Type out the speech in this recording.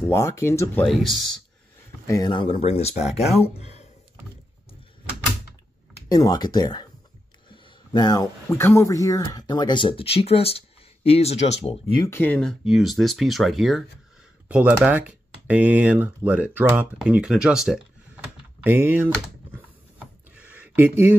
Lock into place. And I'm going to bring this back out and lock it there. Now, we come over here, and like I said, the cheekrest is adjustable. You can use this piece right here, pull that back, and let it drop, and you can adjust it. And it is